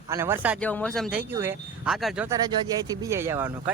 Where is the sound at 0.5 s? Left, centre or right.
Centre.